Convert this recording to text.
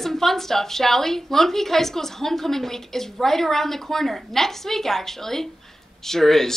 Some fun stuff, shall we? Lone Peak High School's homecoming week is right around the corner. Next week, actually. Sure is.